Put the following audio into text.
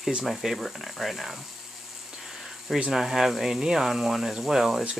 is my favorite in it right now. The reason I have a neon one as well is